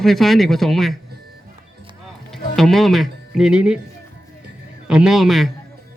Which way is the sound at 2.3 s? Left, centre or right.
Centre.